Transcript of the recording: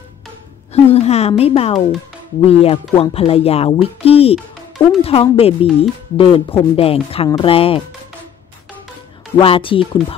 ฮือฮาไม่เบา เวียร์ควงภรรยาวิกกี้ อุ้มท้องเบบีเดินพรมแดงครั้งแรก ว่าที่คุณ